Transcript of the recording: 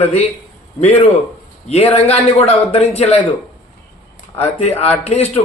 మీరు ఏ రంగాన్ని కూడా ఉద్ధరించలేదు. అట్లీస్ట్.